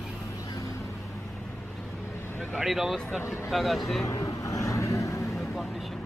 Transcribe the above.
গাড়ির অবস্থা ঠিকঠাক আছে, কন্ডিশন।